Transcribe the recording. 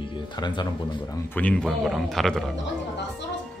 이게 다른 사람 보는 거랑 본인 보는 거랑 다르더라고. 언니가 낯설어서.